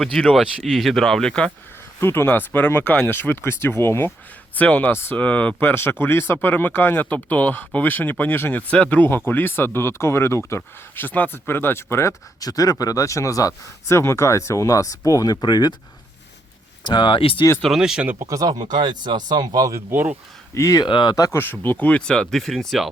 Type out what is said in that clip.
Поділювач і гідравліка. Тут у нас перемикання швидкості ВОМу. Це у нас перша куліса перемикання, тобто повишені, поніжені. Це друга куліса, додатковий редуктор. 16 передач вперед, 4 передачі назад. Це вмикається у нас повний привід. І з тієї сторони ще не показав, вмикається сам вал відбору і також блокується диференціал.